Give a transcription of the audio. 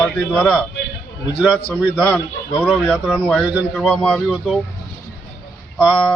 Party દ્વારા ગુજરાત સંવિધાન ગૌરવ યાત્રાનું આયોજન કરવામાં આવ્યું હતું. આ